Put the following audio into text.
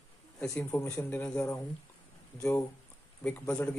ऐसी इंफॉर्मेशन देने जा रहा हूँ जो एक बजट।